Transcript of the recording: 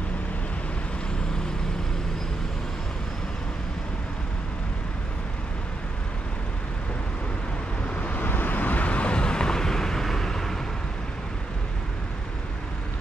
(no speech)